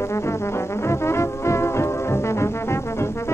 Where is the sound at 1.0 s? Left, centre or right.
Left.